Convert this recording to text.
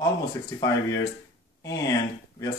Almost 65 years, and we are